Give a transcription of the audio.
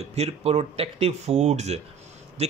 फिर protective foods.